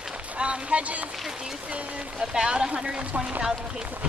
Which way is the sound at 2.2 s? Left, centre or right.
Centre.